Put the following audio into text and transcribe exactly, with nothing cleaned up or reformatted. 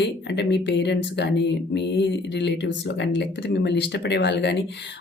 అంటే మీ పేరెంట్స్ కానీ, మీ రిలేటివ్స్లో కానీ, లేకపోతే మిమ్మల్ని ఇష్టపడే వాళ్ళు కానీ.